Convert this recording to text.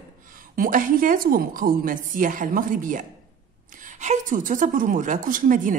مؤهلات ومقومات السياحة المغربية، حيث تعتبر مراكش المدينة.